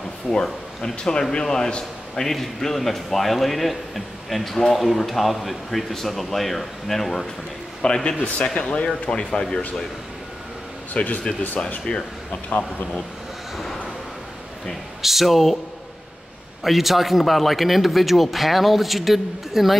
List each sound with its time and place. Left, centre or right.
0.3 s a man's voice: centre
0.7 s a man's voice: centre
2.1 s a man's voice: centre
7.8 s speech: left
8.6 s speech: left
10.9 s speech: left
12.3 s a man's voice: left
15.0 s a man's voice: centre
16.6 s a man's voice: centre